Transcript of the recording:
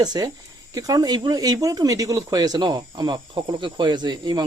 আছে কি কাৰণ এইবোৰেতো মেডিকেলত খুৱাই আছে ন, আমাক সকলোকে খুৱাই আছে এই।